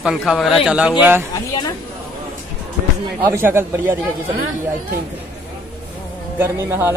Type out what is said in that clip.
पंखा वगैरह चला हुआ है। अब शक्ल बढ़िया दिखेगी सभी की, I think. गर्मी में हालत।